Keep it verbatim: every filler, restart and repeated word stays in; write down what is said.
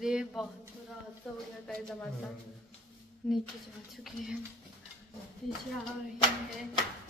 ये बहुत बुरा हादसा हो गया गाइस हमारे साथ। नीचे जा चुके हैं, पीछे आ रहे हैं।